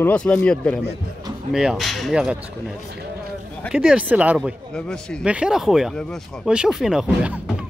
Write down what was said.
واصله 100 درهم، 100 غتكون هاد. كي داير السي العربي؟ لاباس سيدي. بخير أخويا؟ لاباس خويا. وشوف فينا أخويا.